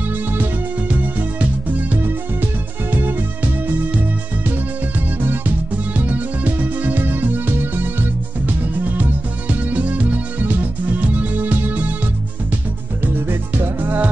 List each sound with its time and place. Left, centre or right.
0.1 s music: right
2.9 s music: right
13.3 s music: right